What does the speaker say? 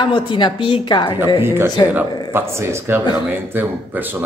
Tina Pica, Tina Pica, che era pazzesca, veramente un personaggio.